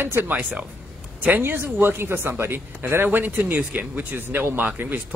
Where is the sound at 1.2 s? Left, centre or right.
Right.